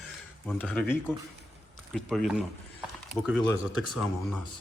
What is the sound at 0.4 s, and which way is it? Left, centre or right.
Speech, centre.